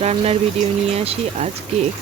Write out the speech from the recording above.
রান্নার ভিডিও নিয়ে আসি। আজকে।